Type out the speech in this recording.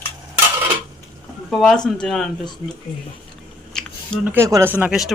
వాసన తినాలనిపిస్తుంది. దొండకాయ కూర అసలు నాకు ఇష్టం.